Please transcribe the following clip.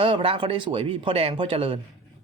พระเขาได้สวยพี่พ่อแดงพ่อเจริญ